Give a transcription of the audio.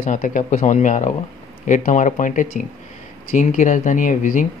यहाँ तक आपको समझ में आ रहा होगा। एट्थ हमारा पॉइंट है चीन। चीन की राजधानी है बीजिंग।